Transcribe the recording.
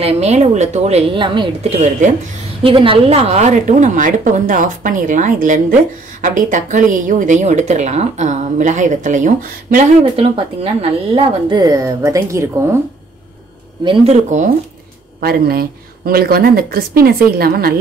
மேலே உள்ள தோல் எல்லாமே எடுத்துட்டு வருது. இது நல்லா ஆறட்டும். நம்ம அடுப்பை வந்து ஆஃப் பண்ணிடலாம். இதுலேருந்து அப்படியே தக்காளியையும் இதையும் எடுத்துடலாம். மிளகாய் வத்தலையும். மிளகாய் வத்தலும் பார்த்தீங்கன்னா நல்லா வந்து வதங்கியிருக்கும், வெந்திருக்கும். பாருங்களேன், உங்களுக்கு வந்து அந்த கிறிஸ்பினஸே இல்லாமல் நல்லா.